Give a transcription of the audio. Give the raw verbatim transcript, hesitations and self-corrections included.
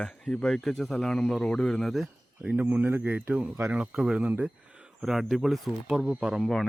ഈ ബൈക്ക് വെച്ച സ്ഥലമാണ് നമ്മളെ റോഡ് വരുന്നത്. ഇതിന്റെ മുന്നിൽ ഗേറ്റും കാര്യങ്ങളൊക്കെ വരുന്നുണ്ട്. ഒരു അടിപൊളി സൂപ്പർ പറമ്പാണ്.